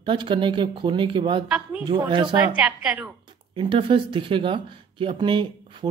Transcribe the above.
Touch करने के खोलने के बाद जो अपनी फोटो पर ऐसा टैप करो। इंटरफेस दिखेगा कि अपनी।